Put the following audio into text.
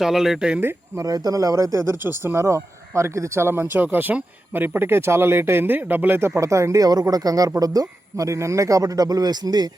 చాలా లేట్ అయింది. మరి రైతన్నులు ఎవరైతే ఎదురు చూస్తున్నారో వారికి ఇది చాలా మంచి అవకాశం. మరి ఇప్పటికే చాలా లేట్ అయింది, డబ్బులు అయితే పడతాయండి, ఎవరు కూడా కంగారు పడొద్దు. మరి నిన్నే కాబట్టి డబ్బులు వేసింది.